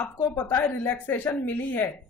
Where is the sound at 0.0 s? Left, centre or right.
Left.